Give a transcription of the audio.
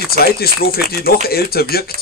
Die zweite Strophe, die noch älter wirkt.